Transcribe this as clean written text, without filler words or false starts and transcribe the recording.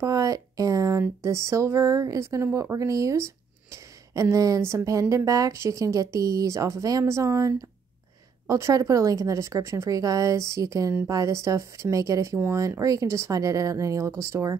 bought, and the silver is what we're gonna use. And then some pendant backs. You can get these off of Amazon. I'll try to put a link in the description for you guys. You can buy this stuff to make it if you want, or you can just find it at any local store.